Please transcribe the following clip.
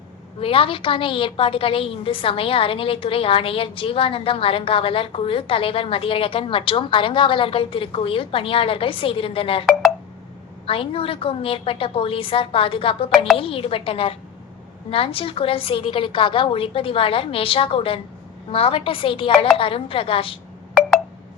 விழாவிற்கான ஏற்பாடுகளை இந்து சமய அறநிலைத்துறை ஆணையர் ஜீவானந்தம், அறங்காவலர் குழு தலைவர் மதியழகன் மற்றும் அறங்காவலர்கள், திருக்கோயில் பணியாளர்கள் செய்திருந்தனர். 500க்கும் மேற்பட்ட போலீசார் பாதுகாப்பு பணியில் ஈடுபட்டனர். நாஞ்சில் குரல் செய்திகளுக்காக ஒளிப்பதிவாளர் மேஷாகோடன், மாவட்ட செய்தியாளர் அருண் பிரகாஷ்.